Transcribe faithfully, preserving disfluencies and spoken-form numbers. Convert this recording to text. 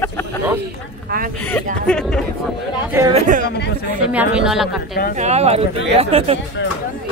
Se me arruinó la cartera. Ah, barutilla.